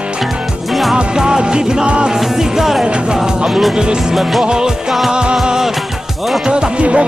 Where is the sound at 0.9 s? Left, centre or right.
Centre.